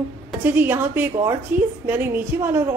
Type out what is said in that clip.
अच्छा जी, यहाँ पे एक और चीज़, मैंने नीचे वाला।